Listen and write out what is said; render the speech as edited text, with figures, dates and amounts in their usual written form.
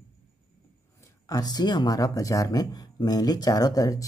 RC हमारा बाजार में मेनली चारों तरह।